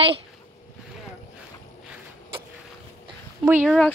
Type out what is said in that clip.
Wait, you're